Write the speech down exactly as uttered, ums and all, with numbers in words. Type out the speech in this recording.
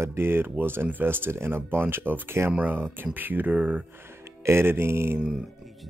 I did was invested in a bunch of camera, computer, editing,